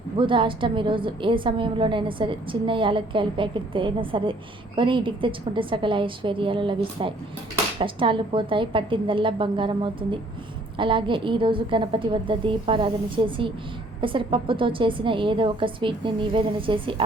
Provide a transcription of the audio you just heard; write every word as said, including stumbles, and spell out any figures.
బుధ అష్టమి రోజు ఏ సమయంలోనైనా సరే చిన్న యాలక్కాయల ప్యాకెట్ అయినా సరే కొని ఇంటికి తెచ్చుకుంటే సకల ఐశ్వర్యాలు లభిస్తాయి, కష్టాలు పోతాయి, పట్టిందల్లా బంగారం అవుతుంది. అలాగే ఈరోజు గణపతి వద్ద దీపారాధన చేసి పెసరపప్పుతో చేసిన ఏదో ఒక స్వీట్ని నివేదన చేసి.